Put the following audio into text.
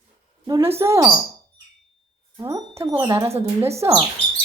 놀랬어요? 어? 탱고가 날아서 놀랬어?